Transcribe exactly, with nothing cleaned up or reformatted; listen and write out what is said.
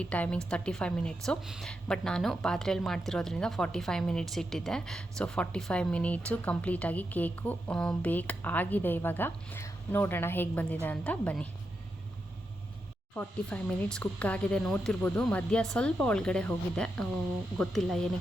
Timings thirty five minutes, but ನಾನು ಪಾತ್ರೆಯಲ್ಲಿ ಮಾಡ್ತಿರೋದ್ರಿಂದ forty five minutes ಇಟ್ಟಿದ್ದೆ. So forty five minutes ಕಂಪ್ಲೀಟಾಗಿ ಕೇಕು ಬೇಕ್ ಆಗಿದೆ. ಇವಾಗ ನೋಡೋಣ ಹೇಗೆ ಬಂದಿದೆ ಅಂತ, ಬನ್ನಿ. Forty five minutes cook ಆಗಿದೆ, ನೋಡ್ತಿರ್ಬೋದು. ಮಧ್ಯ ಸ್ವಲ್ಪ ಒಳಗಡೆ ಹೋಗಿದೆ, ಗೊತ್ತಿಲ್ಲ ಏನಕ್ಕೆ.